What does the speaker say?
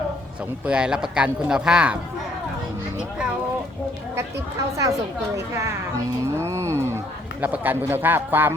สงเปือยรับประกันคุณภาพ กระติบข้าวกระติบข้าวเศร้าส่งเปยค่ะ รับประกันคุณภาพความ